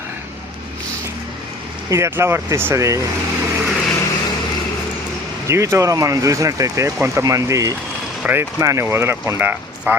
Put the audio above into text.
ఇది ఎట్లా వర్తిస్తుంది? జీవితంలో మనం చూసినట్టయితే కొంతమంది ప్రయత్నాన్ని వదలకుండా.